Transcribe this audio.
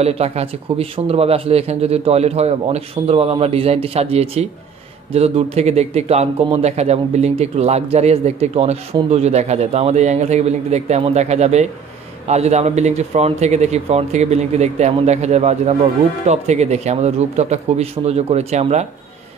Toilet রাখা আছে খুবই সুন্দরভাবে। আসলে এখানে যদি টয়লেট হয় অনেক সুন্দরভাবে আমরা ডিজাইনটি সাজিয়েছি, যেহেতু দূর থেকে দেখতে একটু আনকমন দেখা যায় এবং বিল্ডিংটি একটু লাক্সারিয়াস দেখতে একটু অনেক সৌন্দর্য দেখা যায়। তো আমাদের এই অ্যাঙ্গেল থেকে বিল্ডিংটি দেখতে এমন দেখা যাবে। আর যদি আমরা বিল্ডিংটি ফ্রন্ট থেকে দেখি, ফ্রন্ট থেকে বিল্ডিংটি দেখতে এমন দেখা যাবে। আর যদি আমরা রুফটপ থেকে দেখি, আমাদের রুফটপটা খুবই সৌন্দর্য করেছি আমরা।